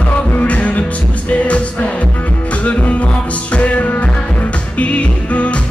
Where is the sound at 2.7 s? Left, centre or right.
Left.